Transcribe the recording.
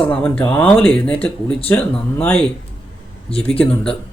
രാവിലെ എഴുന്നേറ്റ് കുളിച്ച് നന്നായി ജപിക്കുന്നുണ്ട്.